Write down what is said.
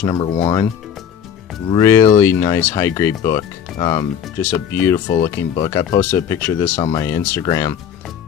Number 1. Really nice high grade book. Just a beautiful looking book. I posted a picture of this on my Instagram.